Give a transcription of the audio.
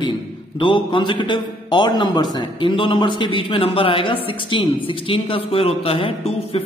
दो consecutive odd numbers हैं, इन दो नंबर्स के बीच में नंबर आएगा 16, 16 का स्क्वायर होता है 256।